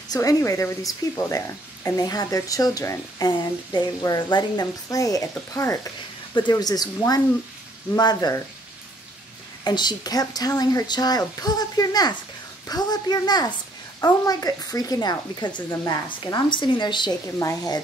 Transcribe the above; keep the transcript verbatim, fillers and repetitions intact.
So anyway, there were these people there, and they had their children, and they were letting them play at the park. But there was this one mother, and she kept telling her child, pull up your mask, pull up your mask. Oh my God, freaking out because of the mask. And I'm sitting there shaking my head.